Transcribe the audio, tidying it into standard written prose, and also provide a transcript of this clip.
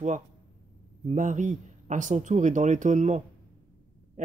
Toi. Marie, à son tour, est dans l'étonnement.